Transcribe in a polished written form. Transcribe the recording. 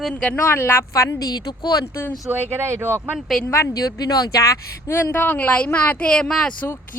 นก็นอนหลับฝันดีทุกคน ตื่นสวยก็ได้ดอก มันเป็นวันหยุดพี่น้องจ๋า เงินทองไหลมาเทมาสุขี